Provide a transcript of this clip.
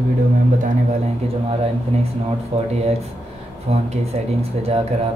Video में हम बताने वाले हैं कि जो हमारा Infinix Note 40X phone की सेटिंग्स पे जाकर आप।